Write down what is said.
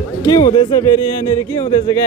के हुँदैछ फेरि यहाँनिर, के हुँदैछ?